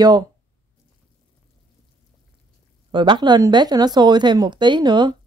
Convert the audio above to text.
Vô. Rồi bắt lên bếp cho nó sôi thêm một tí nữa.